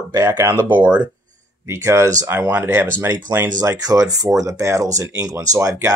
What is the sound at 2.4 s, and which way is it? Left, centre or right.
Speech, right.